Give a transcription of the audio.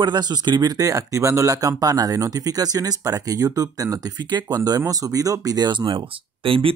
Recuerda suscribirte activando la campana de notificaciones para que YouTube te notifique cuando hemos subido videos nuevos. Te invito